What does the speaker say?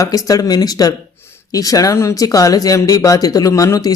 షాకిస్తాడు minister. ఈ క్షణం నుంచి కాలేజ్ ఎండీ బాధ్యతలు మను.